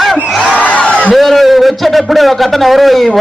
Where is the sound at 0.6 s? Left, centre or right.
Left.